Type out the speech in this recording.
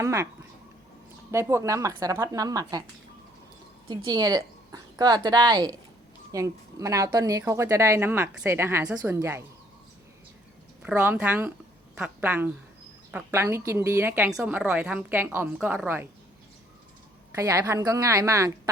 ำหมัก ได้พวกน้ำหมักสารพัดน้ำหมักอะ จริงๆก็จะได้ อย่างมะนาวต้นนี้เขาก็จะได้น้ำหมักเศษอาหารซะส่วนใหญ่ พร้อมทั้งผักปลัง ผักปลังนี่กินดีนะแกงส้มอร่อยทำแกงอ่อมก็อร่อย ขยายพันธุ์ก็ง่ายมาก